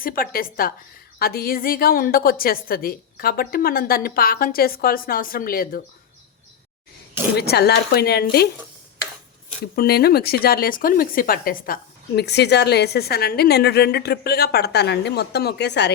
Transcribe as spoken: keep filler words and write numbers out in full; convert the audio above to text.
పట్టేస్తా. అది ఈజీగా ఉండకొచ్చేస్తుంది కాబట్టి మనం దాన్ని పాకం చేసుకోవాల్సిన అవసరం లేదు. ఇవి చల్లారిపోయినాయండి. ఇప్పుడు నేను మిక్సీ జార్లో వేసుకొని మిక్సీ పట్టేస్తా. మిక్సీ జార్లో వేసేసానండి. నేను రెండు ట్రిప్పులుగా పడతానండి, మొత్తం ఒకేసారి.